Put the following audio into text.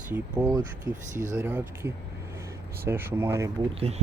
Всі полочки, всі зарядки, все, що має бути.